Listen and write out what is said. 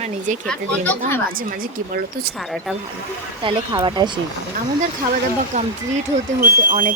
নিজে খেতে দিই না, তাও মাঝে মাঝে কী বলতো ছাড়াটা ভালো, তাহলে খাওয়াটা শিখবে। আমাদের খাওয়া দাওয়া কমপ্লিট হতে হতে অনেক।